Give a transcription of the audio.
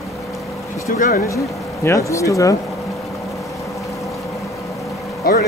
She's still going, is she? Yeah, still going. I reckon.